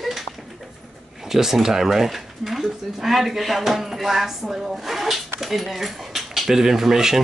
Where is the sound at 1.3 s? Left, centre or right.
Centre.